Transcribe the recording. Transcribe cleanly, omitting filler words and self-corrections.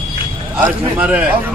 आज हमारे।